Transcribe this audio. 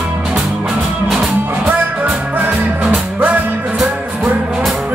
Baby, baby, baby, take a swing.